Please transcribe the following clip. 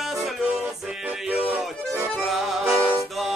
сльози льють. Раз, два.